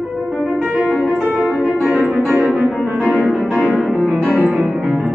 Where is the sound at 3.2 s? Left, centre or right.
Centre.